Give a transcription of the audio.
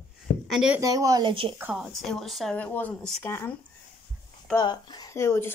And they were legit cards. It wasn't a scam, but they were just.